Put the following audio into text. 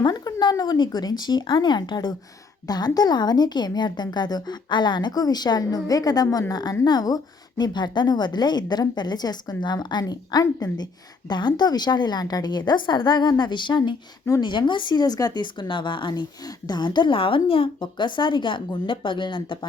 ఏమనుకుంటున్నావు నువ్వు నీ గురించి అని అంటాడు. దాంతో లావణ్యకి ఏమీ అర్థం కాదు. అలా అనకు విశాల్, నువ్వే కదా మొన్న అన్నావు నీ భర్తను వదిలే ఇద్దరం పెళ్లి చేసుకుందాం అని అంటుంది. దాంతో విశాల్ ఇలా అంటాడు, ఏదో సరదాగా అన్న విషయాన్ని నువ్వు నిజంగా సీరియస్గా తీసుకున్నావా అని. దాంతో లావణ్య ఒక్కసారిగా గుండె పగిలినంత.